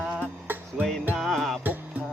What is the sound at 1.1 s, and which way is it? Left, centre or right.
Music, centre.